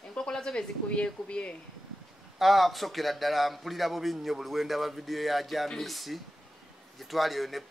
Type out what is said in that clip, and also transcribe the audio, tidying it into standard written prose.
Enkokola zo bezikubyekubye. Okusookera ddala mpulira bubi nnyo buli wendaba vidiyo ya Jamisi gye twaliyo ne.